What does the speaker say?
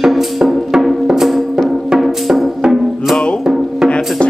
Low at the